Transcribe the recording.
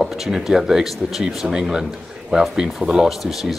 Opportunity at the Exeter Chiefs in England, where I've been for the last two seasons.